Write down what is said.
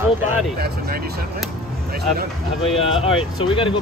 Whole body. That's a 90-cent wing. Nice done. All right, so we got to go.